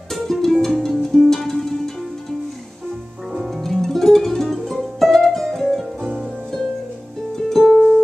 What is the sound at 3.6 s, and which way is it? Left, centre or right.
Music, centre.